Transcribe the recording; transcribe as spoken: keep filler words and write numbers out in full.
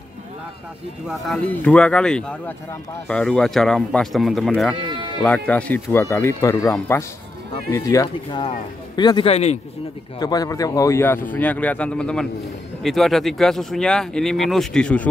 Laktasi dua kali. Dua kali. Baru aja rampas. Baru aja rampas teman-teman ya. Laktasi dua kali baru rampas. Ini dia. Tiga. Susunya tiga ini. Susunya tiga. Coba seperti apa? Oh iya, susunya kelihatan teman-teman. Itu ada tiga susunya. Ini minus di susu.